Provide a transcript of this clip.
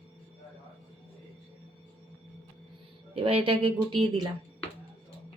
এবার এটাকে গুটিয়ে দিলাম।